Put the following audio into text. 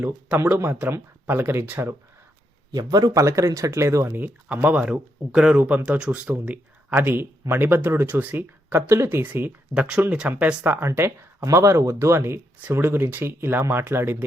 తమ్ముడు మాత్రం పలకరించారు. ఎవ్వరూ పలకరించట్లేదు అని అమ్మవారు ఉగ్ర రూపంతో చూస్తూ ఉంది. అది మణిభద్రుడు చూసి కత్తులు తీసి దక్షుణ్ణి చంపేస్తా అంటే అమ్మవారు వద్దు అని శివుడి గురించి ఇలా మాట్లాడింది.